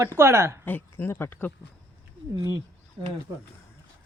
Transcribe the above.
పట్టుకోడా. కింద పట్టుకో. మీ.